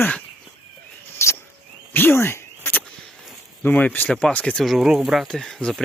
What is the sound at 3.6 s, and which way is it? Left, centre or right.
Speech, left.